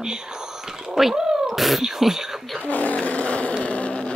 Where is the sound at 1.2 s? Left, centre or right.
Centre.